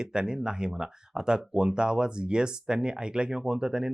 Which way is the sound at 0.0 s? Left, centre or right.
Centre.